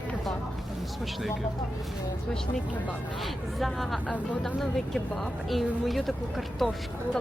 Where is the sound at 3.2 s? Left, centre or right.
Centre.